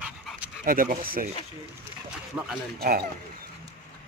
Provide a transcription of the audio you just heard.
دابا خصني مقلة.